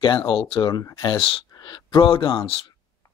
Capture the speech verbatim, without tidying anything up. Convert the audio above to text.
can all turn as protons.